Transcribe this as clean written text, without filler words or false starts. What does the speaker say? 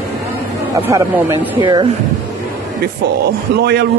I've had a moment here before. Loyal.